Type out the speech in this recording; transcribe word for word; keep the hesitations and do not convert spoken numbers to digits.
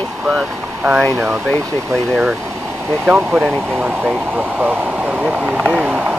Facebook. I know. Basically, they're, don't put anything on Facebook, folks, because if you do,